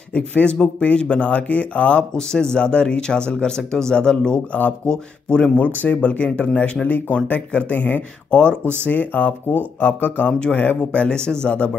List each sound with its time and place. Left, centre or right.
0.1 s speech: left
5.6 s speech: left
5.9 s speech: left
8.3 s speech: left
8.8 s speech: left